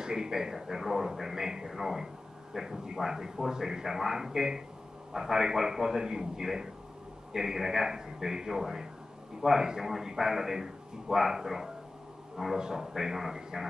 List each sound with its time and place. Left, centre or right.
0.0 s a man's voice: right
12.5 s a man's voice: right
12.9 s a man's voice: centre